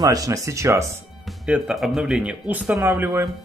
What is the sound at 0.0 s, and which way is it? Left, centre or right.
Speech, right.